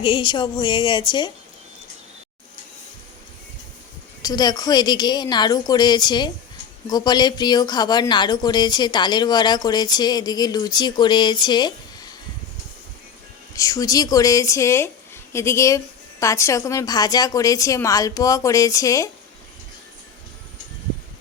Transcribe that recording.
আগেই সব হয়ে গেছে। তো দেখো এদিকে নাড়ু করেছে, গোপালের প্রিয় খাবার নাড়ু করেছে, তালের বড়া করেছে, এদিকে লুচি করেছে, সুজি করেছে, এদিকে 5 রকমের ভাজা করেছে, মালপোয়া করেছে।